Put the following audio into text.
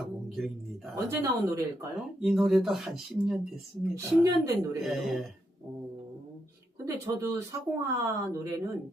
사공경입니다. 언제 나온 노래일까요? 이 노래도 한 10년 됐습니다. 10년 된 노래예요. 예, 예. 근데 저도 사공아 노래는